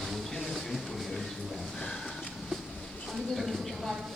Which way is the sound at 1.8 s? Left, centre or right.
Centre.